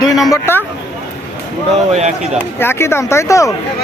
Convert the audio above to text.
2 নম্বরটা? ওটাও ওই একই দাম। একই দাম, তাই তো?